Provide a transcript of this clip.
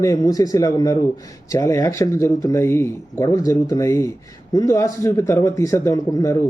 మూసేసేలాగా ఉన్నారు. చాలా యాక్సిడెంట్లు జరుగుతున్నాయి, గొడవలు జరుగుతున్నాయి. ముందు ఆశ చూపి తర్వాత తీసేద్దాం అనుకుంటున్నారు.